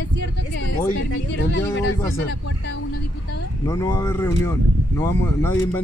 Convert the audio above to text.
¿Es cierto que permitieron la liberación de la puerta 1, diputado? No, no va a haber reunión. No vamos, nadie va.